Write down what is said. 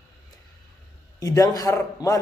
Idan har.